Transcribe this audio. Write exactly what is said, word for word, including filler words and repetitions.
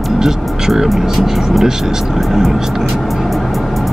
Just trail me or some shit for this shit stink. I ain't gonna stink.